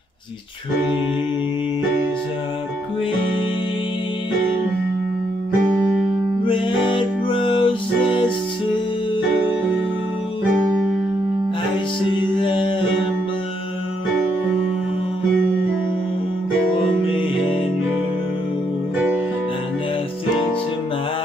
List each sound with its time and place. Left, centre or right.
6.4 s music: centre
12.1 s music: left
17.0 s music: left